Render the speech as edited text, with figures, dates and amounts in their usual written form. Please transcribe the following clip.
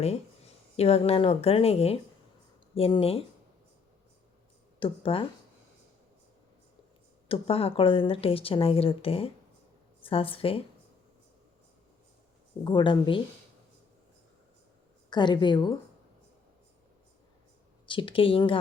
ಇವಾಗ ನಾನು ಒಗ್ಗರಣೆಗೆ ಎಣ್ಣೆ, ತುಪ್ಪ ಹಾಕೊಳ್ಳೋದ್ರಿಂದ ಟೇಸ್ಟ್ ಚೆನ್ನಾಗಿರುತ್ತೆ. ಸಾಸಿವೆ, ಗೋಡಂಬಿ, ಕರಿಬೇವು, ಚಿಟಿಕೆ ಹಿಂಗೆ.